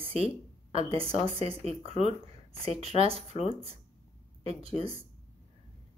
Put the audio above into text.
C, and the sources include citrus fruits and juice.